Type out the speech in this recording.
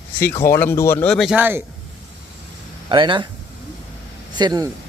สีขอลำดวน เอ้ย ไม่ใช่ อะไรนะ เส้น